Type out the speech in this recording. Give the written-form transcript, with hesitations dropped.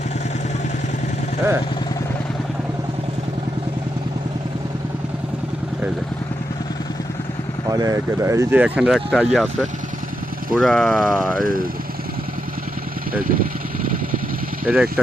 হ্যাঁ, এই যে অনেক, এই যে এখানে একটা ইয়ে আছে পুরা, এই যে এটা একটা।